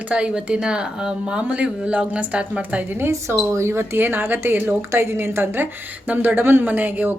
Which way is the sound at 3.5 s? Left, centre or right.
Right.